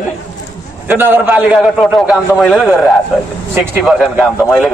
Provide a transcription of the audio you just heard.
त्यो नगरपालिकाको टोटल काम त मैले नै गरिरहेको छु अहिले। 60% काम त मैले।